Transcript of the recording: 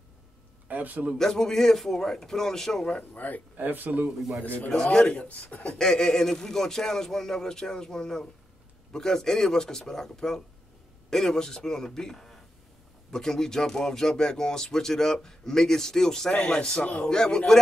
Absolutely. That's what we're here for, right? To put on the show, right? Right. Absolutely, my good guy. Let's get it. And if we're going to challenge one another, let's challenge one another. Because any of us can spit a cappella. Any of us can spit on the beat. But can we jump off, jump back on, switch it up, make it still sound like something? Slow, yeah, you know?